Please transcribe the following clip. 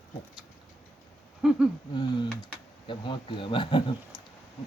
กับห่อเกลือมา